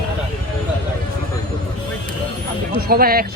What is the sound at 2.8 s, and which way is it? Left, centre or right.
Speech, right.